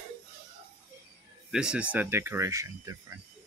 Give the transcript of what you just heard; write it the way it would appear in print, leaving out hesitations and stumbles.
This is the decoration different.